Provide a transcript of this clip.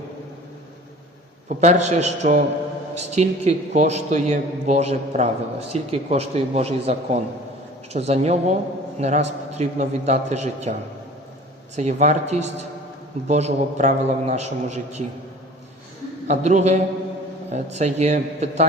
По-перше, що стільки коштує Боже правило, стільки коштує Божий закон, що за нього не раз потрібно віддати життя. Це є вартість Божого правила в нашому житті. А друге, це є питання.